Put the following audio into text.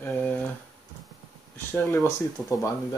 الشغلة بسيطة طبعا. إذا.